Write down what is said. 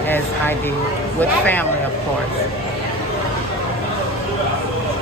As I do with family, of course.